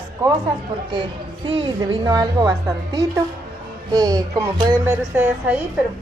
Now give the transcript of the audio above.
Cosas, porque sí, vino algo bastantito, como pueden ver ustedes ahí, pero.